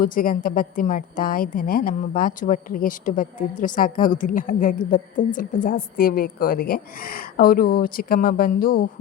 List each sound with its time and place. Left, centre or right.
0.0 s a woman's voice: left